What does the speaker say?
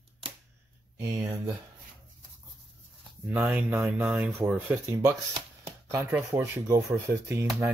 And 999 for 15 bucks. Contra 4 should go for 15.